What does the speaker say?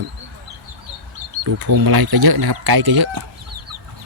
ดูพวงมาลัยก็เยอะนะครับ ไกลก็เยอะ